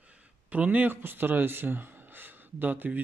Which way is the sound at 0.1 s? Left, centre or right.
Right.